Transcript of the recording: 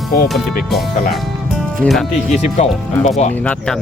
โคเพิ่นจะไปกองสลาก มีนัด วันที่ 29มันบ่พอ มีนัดกัน